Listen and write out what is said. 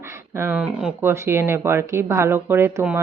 কষিয়ে নেব আর কি। ভালো করে তোমার।